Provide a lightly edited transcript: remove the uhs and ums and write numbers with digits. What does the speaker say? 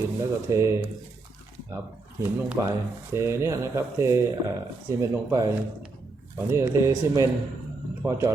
แล้วก็เท ครับหินลงไปเทเนี่ยนะครับเท ซีเมนต์ลงไป ก่อนที่จะเทซีเมนต์พอเจาะ